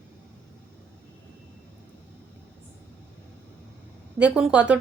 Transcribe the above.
দেখুন কতটা।